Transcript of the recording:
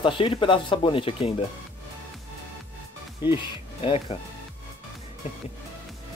Tá cheio de pedaço de sabonete aqui ainda. Ixi, eca.